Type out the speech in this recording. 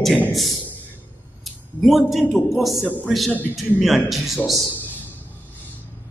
Agents wanting to cause separation between me and Jesus.